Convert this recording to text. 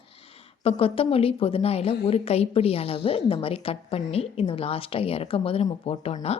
இப்போ கொத்தமல்லி புதினா இலை ஒரு கைப்பிடி அளவு இந்த மாதிரி கட் பண்ணி இந்த லாஸ்ட்டாக இறக்கும் போது நம்ம போட்டோன்னா.